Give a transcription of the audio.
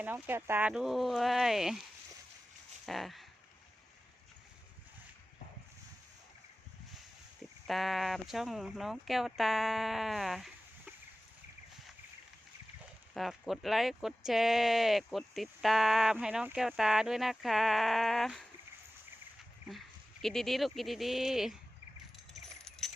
น้องแก้วตาด้วย ค่ะ ติดตามช่องน้องแก้วตา ฝากกดไลค์กดแชร์กดติดตามให้น้องแก้วตาด้วยนะคะ กินดีๆลูกกินดีๆ